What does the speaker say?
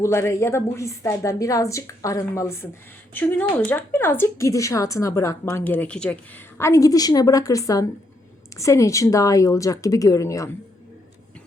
Ya da bu hislerden birazcık arınmalısın. Çünkü ne olacak? Birazcık gidişatına bırakman gerekecek. Hani gidişine bırakırsan senin için daha iyi olacak gibi görünüyor.